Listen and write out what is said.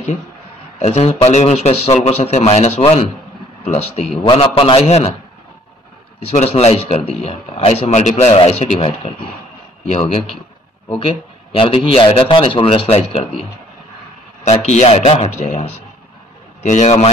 देखिए एलसीएम से पहले हम इसको ऐसे सॉल्व कर सकते हैं, -1 प्लस देखिए 1 अपन आई है ना, इसको रेशनलाइज कर दीजिए, आई से मल्टीप्लाई और आई से डिवाइड कर दीजिए, ये हो गया क्यू। ओके, यहाँ पे देखिए ये आयोटा था ना, इसको हमने रेशनलाइज कर दिया ताकि ये आयोटा हट जाए यहाँ से, तो हो जाएगा।